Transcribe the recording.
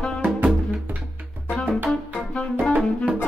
(no speech)